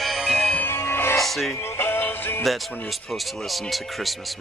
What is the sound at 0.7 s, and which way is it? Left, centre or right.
Music, left.